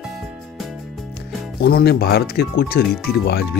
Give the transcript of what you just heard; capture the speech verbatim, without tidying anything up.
उन्होंने भारत के कुछ रीति रिवाज भी।